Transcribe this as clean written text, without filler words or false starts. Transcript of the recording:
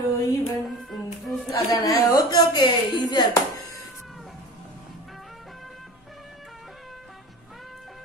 இவன் அதானே. Okay okay, ஈஸியா இருக்கு.